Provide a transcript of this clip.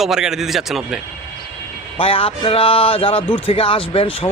Offer গাড়ি দিতে চাচ্ছেন আপনি? ভাই, আপনারা যারা দূর থেকে আসবেন।